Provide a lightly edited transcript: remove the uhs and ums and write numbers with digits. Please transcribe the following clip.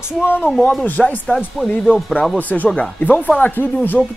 One, o modo já está disponível para você jogar. E vamos falar aqui de um jogo que